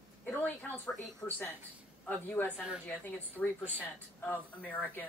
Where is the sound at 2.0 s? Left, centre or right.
Left.